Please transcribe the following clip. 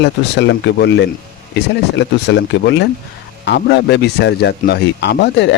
সাল্লামকে বললেন, ঈসা আলাইহিস সালামকে বললেন, আমরা ব্যভিচার জাত নহি, আমাদের।